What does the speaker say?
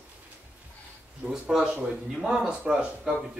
Что вы спрашиваете, не мама спрашивает, как у тебя.